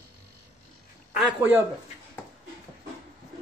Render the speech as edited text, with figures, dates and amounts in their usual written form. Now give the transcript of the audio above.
Incroyable.